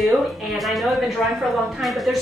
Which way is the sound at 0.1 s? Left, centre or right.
Centre.